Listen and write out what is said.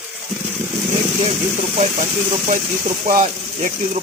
120 रुपये, 25 रुपये, 30 रुपये, 31.